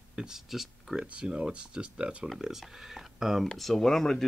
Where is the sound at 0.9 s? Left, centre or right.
Centre.